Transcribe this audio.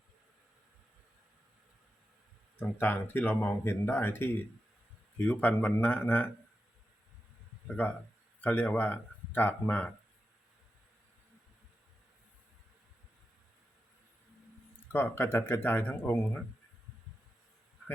ต่างๆที่เรามองเห็นได้ที่ ผิวพรรณวรรณะนะ แล้วก็เขาเรียกว่ากากหมาก ก็กระจัดกระจายทั้งองค์นะ